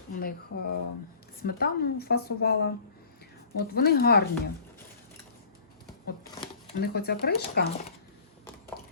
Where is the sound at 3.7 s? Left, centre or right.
Left.